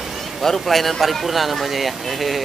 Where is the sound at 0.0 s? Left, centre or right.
Centre.